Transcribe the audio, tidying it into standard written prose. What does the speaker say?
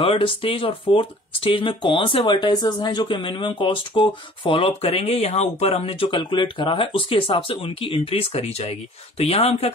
Third stage और fourth stage में कौन से वर्टाइसेस हैं जो कि मिनिमम कॉस्ट को फॉलो अप करेंगे, यहां ऊपर हमने जो कैलकुलेट करा है उसके हिसाब से उनकी एंट्रीज करी जाएगी। तो यहां हम क्या